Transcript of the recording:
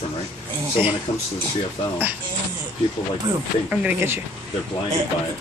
Right? So when it comes to the CFL, people like think I'm gonna get you. They're blinded by it.